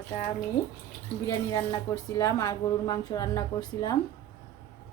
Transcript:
আমি বিরিয়ানি রান্না করছিলাম আর গরুর মাংস রান্না করছিলাম।